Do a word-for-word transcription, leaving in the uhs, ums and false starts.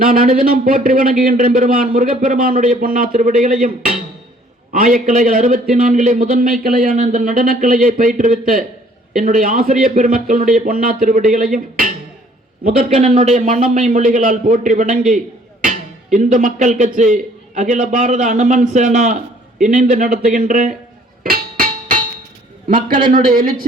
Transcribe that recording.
நான் அனுதினம் போற்றி வணங்குகின்ற பெருமான் முருகப்பெருமானுடைய பொன்னா திருவடிகளையும், ஆயக்கலைகள் அறுபத்தி நான்கிலே முதன்மை கலையான இந்த நடனக்கலையை பயிற்றுவித்த என்னுடைய ஆசிரிய பெருமக்களுடைய பொன்னா திருவடிகளையும் முதற்கன் என்னுடைய மனமை மொழிகளால் போற்றி வணங்கி, இந்து மக்கள் கட்சி அகில பாரத அனுமன் சேனா இணைந்து நடத்துகின்ற மக்களினுடைய எழுச்சி.